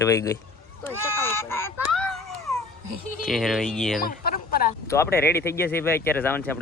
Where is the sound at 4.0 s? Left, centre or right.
Left.